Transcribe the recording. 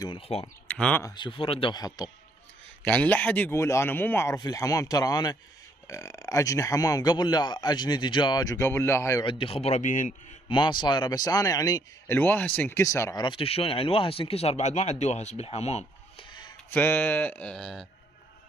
اخوان. ها شوفوا ردوا وحطوا. يعني لا حد يقول أنا مو ما اعرف الحمام، ترى أنا اجني حمام قبل لا اجني دجاج وقبل لا هاي، وعندي خبره بيهن ما صايرة، بس أنا يعني الواهس انكسر، عرفت شلون؟ يعني الواهس انكسر، بعد ما عندي واهس بالحمام. ف.